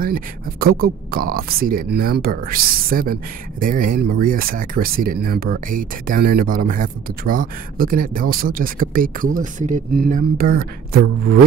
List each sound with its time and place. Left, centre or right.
0.0 s speech: right